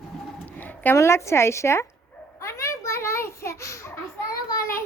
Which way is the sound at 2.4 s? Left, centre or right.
Left.